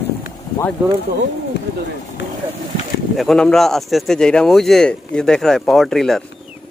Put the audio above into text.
মাছ ধরার তো। এখন আমরা আস্তে আস্তে যাইরাম, ওই যে ইয়ে দেখ रहा है পাওয়ার ট্রিলার।